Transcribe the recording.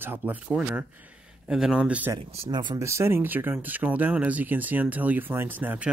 Top left corner, and then on the settings. Now from the settings, you're going to scroll down, as you can see, until you find Snapchat.